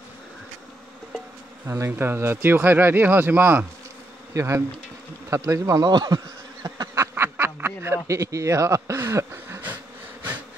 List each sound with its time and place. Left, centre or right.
1.7 s speech: right
4.3 s bee: right
5.3 s speech: right
5.9 s bee: right
7.2 s a man's voice: right
9.0 s a sound: right